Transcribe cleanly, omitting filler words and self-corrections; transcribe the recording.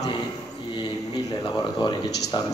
I 1000 lavoratori che ci stanno.